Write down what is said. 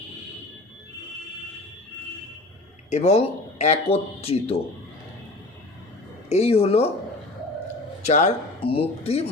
এবং একত্রিত। এই হলো চার মুক্তি।